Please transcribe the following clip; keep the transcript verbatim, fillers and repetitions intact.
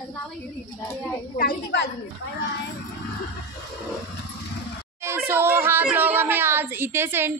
सो हा ब्लॉग आम्ही आज इथेच एंड.